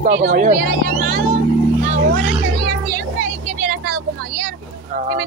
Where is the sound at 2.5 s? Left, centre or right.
Right.